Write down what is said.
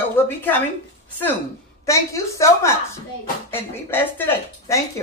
Will be coming soon. Thank you so much. And be blessed today. Thank you.